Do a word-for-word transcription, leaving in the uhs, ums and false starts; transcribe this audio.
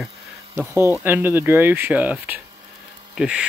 The whole end of the drive shaft just